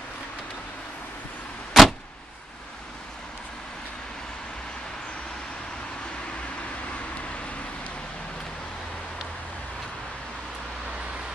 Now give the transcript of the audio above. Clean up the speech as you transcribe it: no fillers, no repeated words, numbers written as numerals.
(no speech)